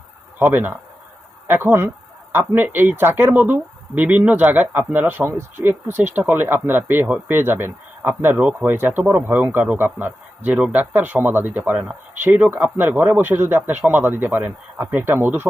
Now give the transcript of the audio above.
হবে না। এখন আপনি এই চাকের মধু বিভিন্ন জায়গায় আপনারা একটু চেষ্টা করলে আপনারা পেয়ে যাবেন। আপনার রোগ হয়েছে, এত বড় ভয়ঙ্কর রোগ আপনার, যে রোগ ডাক্তার সমাধা দিতে পারে না, সেই রোগ আপনার ঘরে বসে যদি আপনি সমাধা দিতে পারেন, আপনি একটা মধু।